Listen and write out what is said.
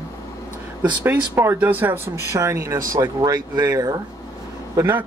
The space bar does have some shininess, like right there, but not